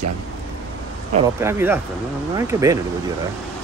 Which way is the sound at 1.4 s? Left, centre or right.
Centre.